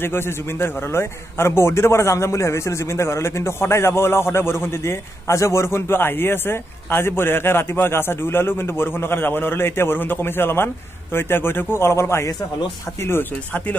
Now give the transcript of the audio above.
আজি গৈছে জুবিনদাৰ ঘৰলৈ আৰু বহুত দিনৰ পৰা যাম যাম বুলি ভাবিছিলো জুবিনদাৰ ঘৰলৈ, কিন্তু সদায় যাব ওলাও, সদায় বৰষুণটো দিয়ে। আজিও বৰষুণটো আহি আছে। আজি বঢ়িয়াকে ৰাতিপুৱা গা চা ধুই ওলালো, কিন্তু বৰষুণৰ কাৰণে যাব নোৱাৰিলো। এতিয়া বৰষুণটো কমিছে অলপমান, তো এতিয়া গৈ থাকো। অলপ অলপ আহি আছে, হ'লেও ছাতি লৈ আহিছো, ছাতি লৈ।